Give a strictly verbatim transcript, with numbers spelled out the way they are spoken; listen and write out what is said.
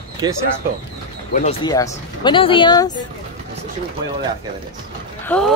¿Qué es esto? Buenos días. Buenos días. Este es un juego de ajedrez.